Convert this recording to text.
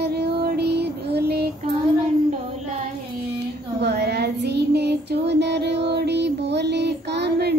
ओढ़ी बोले कामंडोला है। गौरा जी ने चूनर ओढ़ी बोले कामंडोला।